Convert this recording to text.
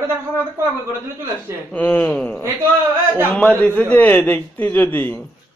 উম্মা দিছে যে দেখতি যদি।